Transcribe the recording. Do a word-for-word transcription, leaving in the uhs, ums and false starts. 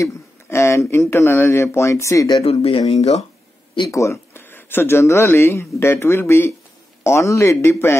And internal energy at point C, that will be having a equal. So generally that will be only depend.